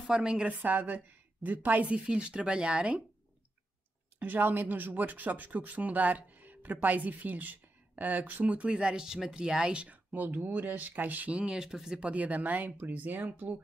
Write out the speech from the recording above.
Forma engraçada de pais e filhos trabalharem. Geralmente nos workshops que eu costumo dar para pais e filhos, costumo utilizar estes materiais, molduras, caixinhas, para fazer para o Dia da Mãe, por exemplo.